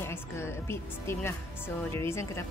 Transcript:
I suka a bit steam lah. So the reason kenapa